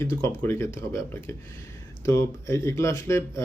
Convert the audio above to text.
কিন্তু কম করে খেতে হবে আপনাকে। তো এগুলো আসলে।